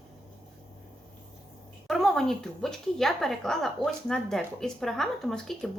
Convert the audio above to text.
Формовані трубочки я переклала ось на деко із пергаментом, оскільки